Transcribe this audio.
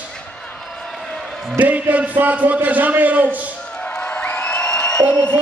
Dekens vaart voor Tessa Merels. Om.